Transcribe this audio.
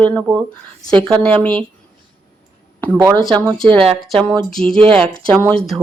নেব। সেখানে আমি বড় চামচের 1 চামচ জিরে, 1 চামচ।